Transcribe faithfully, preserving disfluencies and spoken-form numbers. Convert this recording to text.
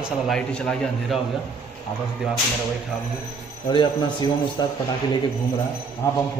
साला लाइट ही चला गया, अंधेरा हो गया, आधा से दिमाग तो मेरा वही खराब हो गया। और ये अपना शिवम उस्ताद पटाखे लेके घूम रहा है, कहाँ बम।